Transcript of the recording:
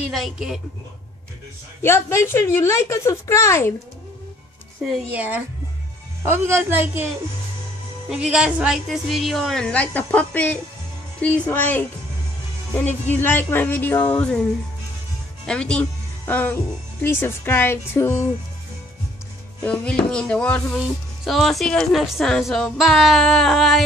Like it. Yep, make sure you like and subscribe. So yeah. Hope you guys like it. If you guys like this video and like the puppet, please like. And if you like my videos and everything, please subscribe too. It will really mean the world to me. So I'll see you guys next time. So bye.